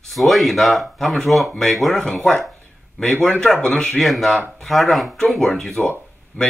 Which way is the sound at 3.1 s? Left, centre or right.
Left.